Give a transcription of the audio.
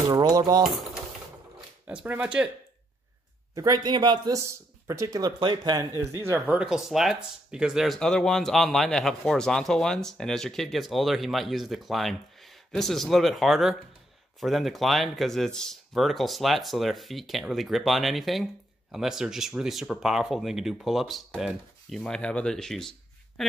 The roller ball. That's pretty much it. The great thing about this particular playpen is these are vertical slats, because there's other ones online that have horizontal ones, and as your kid gets older, he might use it to climb. This is a little bit harder for them to climb because it's vertical slats, so their feet can't really grip on anything. Unless they're just really super powerful and they can do pull-ups, then you might have other issues.